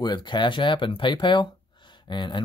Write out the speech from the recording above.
with Cash App and PayPal. And